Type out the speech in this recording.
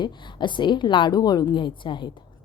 असे लाडू वळून घ्यायचे आहेत.